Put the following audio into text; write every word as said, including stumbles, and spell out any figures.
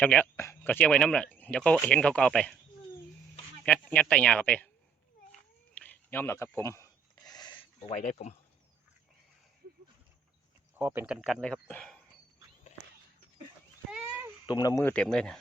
จักแล้วก็เสียงไว้น้ำละเดี๋ยวเขาเห็นเขาก็เอาไป ยัดยัดใต้หญ้าเข้าไป ยอมหรอกครับผม บ่ไหวได้ผม คอเป็นกันๆเลยครับ ตุ่มน้ำมือเต็มเลยเนี่ย